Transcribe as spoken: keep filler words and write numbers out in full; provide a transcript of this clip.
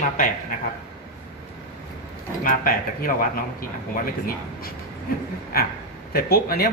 มาแปดนะครับ มาแปดจากที่เราวัดเนาะเมื่อกี้อ่ะผมวัดไม่ถึงนี่ อ่ะเสร็จปุ๊บอันเนี้ย